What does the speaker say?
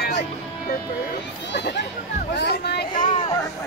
Like her boobs. Oh my God.